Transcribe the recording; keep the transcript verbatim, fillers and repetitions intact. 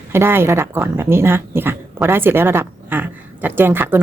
ให้ได้ระดับก่อนแบบนี้นะคะนี่ค่ะ พอได้เสร็จแล้วระดับอ่าจัดแจงถักตัว